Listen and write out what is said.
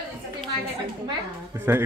Tem mais aí pra comer?